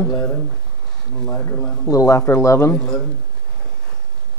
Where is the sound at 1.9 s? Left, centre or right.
Left.